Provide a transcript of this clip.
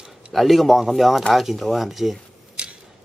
嗱，呢個網係咁樣啊，大家見到啊，係咪先？